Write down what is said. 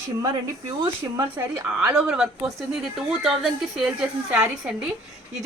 Shimmer అండి, pure shimmer sari, all over work వస్తుంది. ఇది 2000కి సేల్ చేసిన శారీస్ అండి. ఇది.